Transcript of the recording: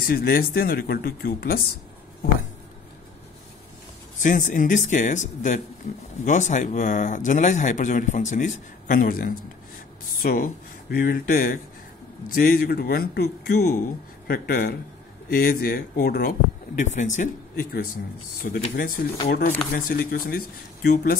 This is less than or equal to q plus 1. Since in this case the Gauss generalized hypergeometric function is convergent, so we will take j is equal to 1 to q factor as a order of differential equation. So the differential order of differential equation is q plus